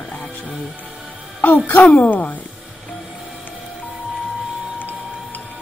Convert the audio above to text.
Actually. Oh, come on!